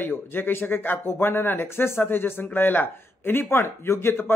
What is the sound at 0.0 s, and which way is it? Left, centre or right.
Speech, left.